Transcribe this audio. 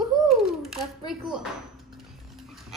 Woohoo! That's pretty cool.